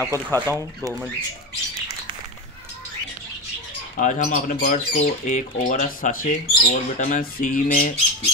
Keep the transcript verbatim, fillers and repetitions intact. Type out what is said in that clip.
आपको दिखाता हूँ, दो मिनट। आज हम अपने बर्ड्स को एक O R S sachet और विटामिन सी में।